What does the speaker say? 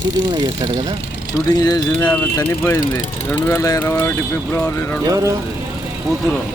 షూటింగ్లో చేశాడు కదా. షూటింగ్ చేసింది, ఆమె చనిపోయింది 2021 ఫిబ్రవరి 2. ఎవరు? కూతురు.